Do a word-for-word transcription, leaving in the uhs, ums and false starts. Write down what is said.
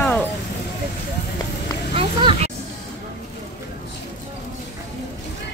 Out. I saw.